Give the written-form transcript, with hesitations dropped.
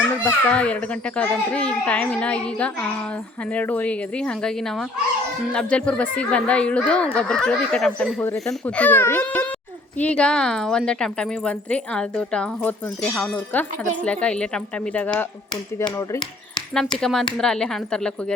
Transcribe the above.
Havanur bus 2 ಗಂಟೆಗೆ ಅದಂತ್ರಿ. ಈಗ time ಇನ್ನ ಈಗ 12:30 ಆಗ್ಯದ್ರಿ. ಹಾಗಾಗಿ ನಾವು ಅಫ್ಜಲ್ಪುರ್ ಬಸ್ಸಿಗೆ ಬಂದ ಇಳಿದು ಗೊಬ್ಬರ ಇಳಿದು ಈ ಕಡೆ ಟಮ್ ಟಮಿಗೆ ಹೋದ್ರೈತೆ ಅಂತ ಕುಂತಿದ್ದೇವೆ ರೀ. ಈಗ ಒಂದು ಟಮ್ ಟಮಿಗೆ ಬಂತ್ರಿ, ಅದು ಹೋತಂತ್ರಿ ಹಾವನೂರ್ಕ. ಅದ್ರ ಸಲ್ಯಾಕ ಇಲ್ಲೇ ಟಮ್ ಟಮಿದಾಗ ಕುಂತಿದ್ದೇವೆ ನೋಡ್ರಿ. ನಮ್ಮ ಚಿಕ್ಕಮ್ಮ ಅಂತಂದ್ರೆ ಅಲ್ಲೇ ಹಣ್ಣು ತರ್ಲಕ್ಕೆ ಹೋಗ್ಯಾರ.